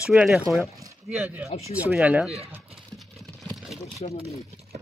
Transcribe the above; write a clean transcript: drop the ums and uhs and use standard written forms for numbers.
شوية عليه خويا، شوية عليه.